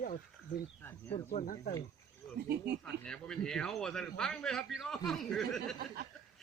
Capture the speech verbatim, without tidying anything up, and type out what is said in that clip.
เอาดึงคนคนทั้งใต้ เออโอ้สัตว์แหบ่เป็นแหวว่าซั่นฟังเลยครับพี่น้อง